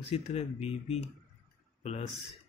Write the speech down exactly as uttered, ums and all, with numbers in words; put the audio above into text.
उसी तरह B B plus.